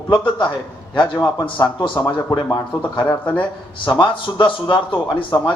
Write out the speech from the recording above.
उपलब्धता आहे, ह्या जेव्हा आपण सांगतो, समाजापुढे मांडतो, तर खऱ्या अर्थाने समाजसुद्धा सुधारतो आणि समाज.